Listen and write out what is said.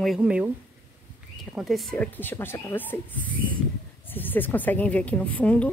Um erro meu que aconteceu aqui, deixa eu mostrar pra vocês. Se vocês conseguem ver aqui no fundo.